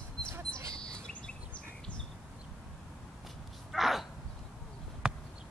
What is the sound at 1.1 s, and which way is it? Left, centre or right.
Bird, centre.